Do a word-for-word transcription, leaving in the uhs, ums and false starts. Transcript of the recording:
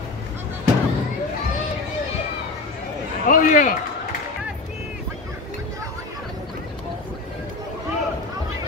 Oh yeah.